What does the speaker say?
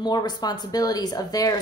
More responsibilities of theirs.